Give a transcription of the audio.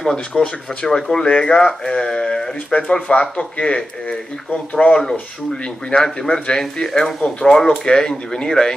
Al discorso che faceva il collega rispetto al fatto che il controllo sugli inquinanti emergenti è un controllo che è in divenire, è